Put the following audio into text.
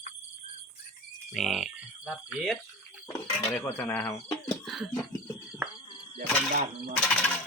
นี่ ลาบเป็ด บ่ได้โฆษณาเฮา อย่าบ้านๆ มันมา